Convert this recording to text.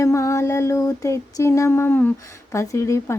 మాలలు తెచ్చినమమ్మ పసిడి.